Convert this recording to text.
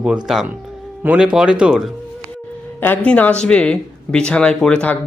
বলতাম, মনে পড়ে তোর? একদিন আসবে, বিছানায় পড়ে থাকবো।